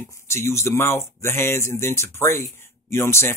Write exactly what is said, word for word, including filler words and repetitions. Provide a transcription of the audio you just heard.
To use the mouth, the hands, and then to pray, you know what I'm saying?